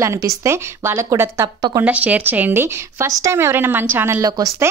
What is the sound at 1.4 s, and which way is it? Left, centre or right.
Speech, right.